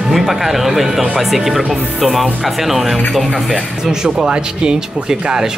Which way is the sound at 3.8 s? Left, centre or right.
Centre.